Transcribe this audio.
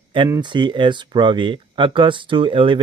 NCS pra bi August 2 11.